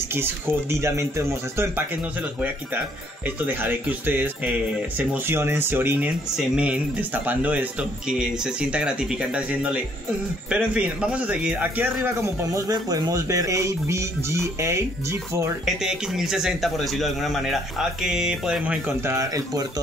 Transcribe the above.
Es que es jodidamente hermosa. Estos empaques no se los voy a quitar. Esto dejaré que ustedes se emocionen, se orinen, se meen destapando esto, que se sienta gratificante haciéndole. Pero en fin, vamos a seguir. Aquí arriba, como podemos ver AVGA G4 GTX 1060, por decirlo de alguna manera. Aquí podemos encontrar el puerto.